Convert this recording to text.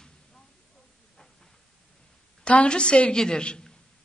Tanrı sevgidir.